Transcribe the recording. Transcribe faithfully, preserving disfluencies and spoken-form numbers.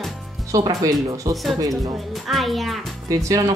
Sopra quello, sotto, sotto quello. quello. Aia. Attenzione a non